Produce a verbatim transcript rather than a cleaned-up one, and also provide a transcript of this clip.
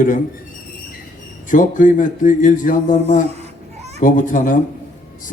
Müdürüm, çok kıymetli İl Jandarma Komutanım,